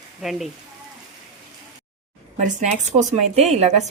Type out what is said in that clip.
రండి. మరి స్నాక్స్ కోసం అయితే ఇలాగా.